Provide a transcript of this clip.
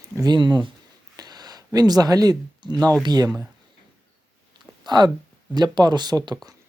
Він, ну, він взагалі на об'єми. А для пару соток.